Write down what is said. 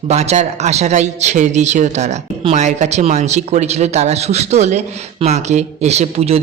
বাঁচার আশাটাই ছেড়ে দিয়েছিল তারা। মায়ের কাছে মানসিক করেছিল তারা সুস্থ হলে মাকে এসে পুজো।